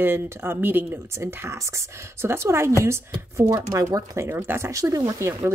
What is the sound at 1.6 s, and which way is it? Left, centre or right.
Speech, right.